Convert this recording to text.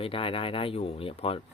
ได้อยู่เนี่ยพอ